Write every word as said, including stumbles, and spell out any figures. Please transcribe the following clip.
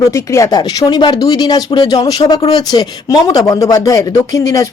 প্রতিক্রিয়া তার। শনিবার দুই দিনাজপুরে জনসভা রয়েছে মমতা বন্দ্যোপাধ্যায়ের। দক্ষিণ দিনাজপুর।